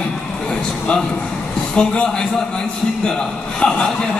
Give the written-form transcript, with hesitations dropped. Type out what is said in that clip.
啊，峰哥还算蛮轻的啦，而且。